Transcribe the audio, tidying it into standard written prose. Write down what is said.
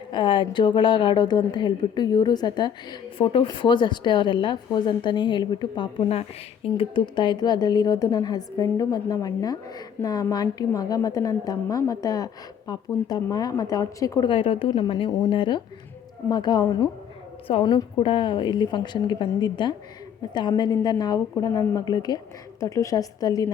ಜೋಗಳಾಗ ಆಡೋದು ಅಂತ ಹೇಳಿಬಿಟ್ಟು ಇವರು ಸತ ಫೋಟೋ ಫೋಸ್ ಅಷ್ಟೇ, ಅವರೆಲ್ಲ ಫೋಸ್ ಅಂತಲೇ ಹೇಳಿಬಿಟ್ಟು ಪಾಪುನ ಹಿಂಗೆ ತೂಗ್ತಾಯಿದ್ರು. ಅದರಲ್ಲಿರೋದು ನನ್ನ ಹಸ್ಬೆಂಡು ಮತ್ತು ನಮ್ಮ ಅಣ್ಣ, ನಮ್ಮ ಆಂಟಿ ಮಗ ಮತ್ತು ನನ್ನ ತಮ್ಮ ಮತ್ತು ಪಾಪುನ ತಮ್ಮ ಮತ್ತು ಆ ಚಿಕ್ಕ ಹುಡುಗ ಇರೋದು ನಮ್ಮ ಮನೆ ಓನರು ಮಗ ಅವನು. ಸೊ ಅವನು ಕೂಡ ಇಲ್ಲಿ ಫಂಕ್ಷನ್ಗೆ ಬಂದಿದ್ದ. ಮತ್ತು ಆಮೇಲಿಂದ ನಾವು ಕೂಡ ನನ್ನ ಮಗಳಿಗೆ ತೊಟ್ಲು ಶಾಸ್ತ್ರದಲ್ಲಿ.